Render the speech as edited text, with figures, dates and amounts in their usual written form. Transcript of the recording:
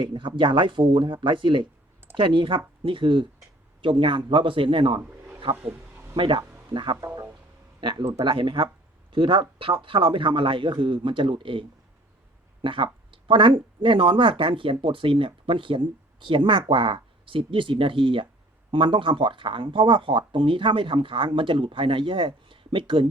นะครับ อย่า write full นะครับ write select แค่นี้ครับ นี่คือจบงาน 100%แน่นอนครับผมไม่ดับนะครับเนี่ยหลุดไปแล้วเห็นไหมครับ คือถ้าเราไม่ทำอะไรก็คือมันจะหลุดเองนะครับ เพราะนั้นแน่นอนว่าการเขียนปลดซิมเนี่ยมันเขียนมากกว่า 10-20 นาทีอ่ะมันต้องทำพอร์ตค้าง เพราะว่าพอร์ตตรงนี้ถ้าไม่ทำค้างมันจะหลุดภายในแย่ไม่เกิน